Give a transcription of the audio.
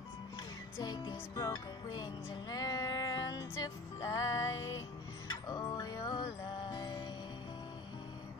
Take these broken wings and learn to fly all your life.